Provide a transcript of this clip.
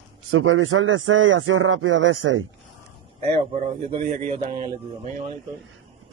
Supervisor de 6, acción rápida de 6. Pero yo te dije que yo estaba en el estudio mío, manito.